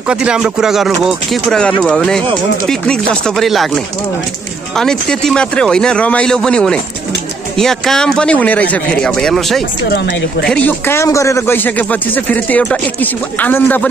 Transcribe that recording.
कति राम्रो कुरा गर्नुभयो, के कुरा गर्नुभयो भने पिकनिक जस्तो पनि लाग्ने, अनि त्यति मात्रै होइन रमाइलो पनि हुने, यहाँ काम पनि हुने रहेछ। फेरि अब हेर्नुहोस् है, फेरि यो काम गरेर गइसकेपछि चाहिँ फेरि त्यो एउटा एक किसिमको आनन्द पनि।